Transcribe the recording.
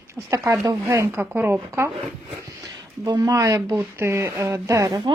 Ось така довгенька коробка, бо має бути дерево.